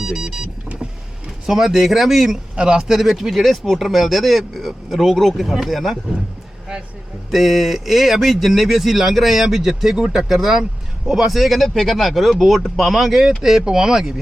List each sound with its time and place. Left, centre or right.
0.0 s vehicle: centre
1.5 s speech: centre
2.6 s speech: right
2.8 s speech: centre
7.3 s speech: centre
11.3 s speech: centre